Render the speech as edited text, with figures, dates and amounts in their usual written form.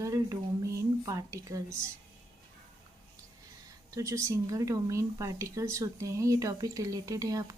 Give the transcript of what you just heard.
Domain particles. तो जो single domain particles होते हैं, ये टॉपिक रिलेटेड है।